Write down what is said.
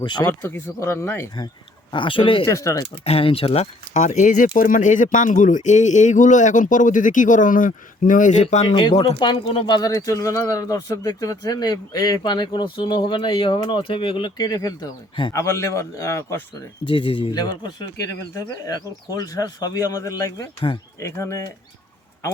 অবশ্যই। আমার তো কিছু করার নাই। হ্যাঁ, আসলে চেষ্টাটাই কর। হ্যাঁ, ইনশাল্লাহ। আর এই যে পরিমাণ, এই যে পানগুলো, এইগুলো এখন পরবর্তীতে কি করানো, এই যে পান এগুলো পান কোনো বাজারে চলবে না। যারা দর্শক দেখতে পাচ্ছেন, এই পানে কোনো চুনো হবে না, ইয়ে হবে না, অতএব এগুলো কেটে ফেলতে হবে। হ্যাঁ। আবার লেবার কষ্ট করে, জি জি জি লেবার কষ্ট করে কেটে ফেলতে হবে। এখন খোল সার সবই আমাদের লাগবে। হ্যাঁ। এখানে।